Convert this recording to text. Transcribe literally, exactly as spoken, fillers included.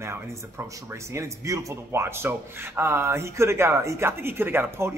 Now in his approach to racing, and it's beautiful to watch. So uh, he could have got a, he, I think he could have got a podium.